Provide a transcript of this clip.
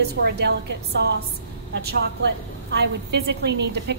This were a delicate sauce, a chocolate, I would physically need to pick.